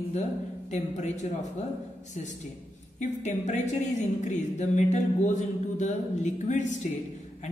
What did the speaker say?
The temperature of a system. If temperature is increased, the metal goes into the liquid state.